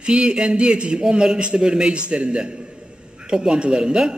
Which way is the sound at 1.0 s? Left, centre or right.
Right.